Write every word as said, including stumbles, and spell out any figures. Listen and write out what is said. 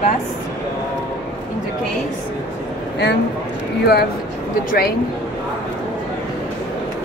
Bass in the case, and you have the drain.